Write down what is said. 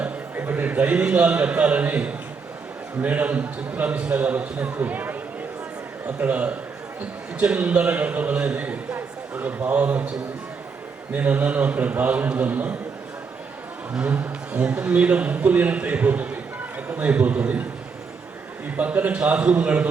ఒకటి dining hall కట్టాలని madam Chitra Mishra గారు వచ్చినప్పుడు అక్కడ కిచెన్ ముందర కడతామనేది ఒక భావన వచ్చింది. నేను అన్నాను, అక్కడ బాగుంటుందమ్మా, ముఖం మీద ముక్కు లేనట్టు అయిపోతుంది, అర్థమైపోతుంది. ఈ పక్కన క్లాస్ రూమ్ కడతాం.